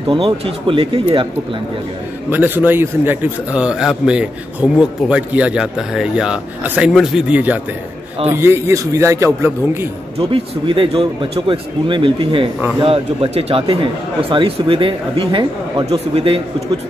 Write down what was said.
दोनों चीज़ को लेके ये ऐप को प्लान किया गया है। मैंने सुना इस इंटरैक्टिव ऐप में होमवर्क प्रोवाइड किया जाता है या असाइनमेंट्स भी दिए जाते हैं, तो ये सुविधाएं क्या उपलब्ध होंगी? जो भी सुविधाएं जो बच्चों को एक स्कूल में मिलती हैं या जो बच्चे चाहते हैं, वो सारी सुविधाएं अभी हैं और जो सुविधाएं कुछ कुछ।